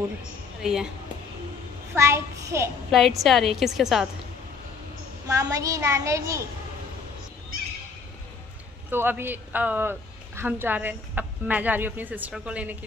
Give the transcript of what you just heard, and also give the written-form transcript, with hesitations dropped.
रही है। फ्लाइट से। फ्लाइट से आ रही है, किसके साथ? मामा जी, नाना जी। तो अभी हम जा रहे हैं, अब मैं जा रही हूँ अपनी सिस्टर को लेने के।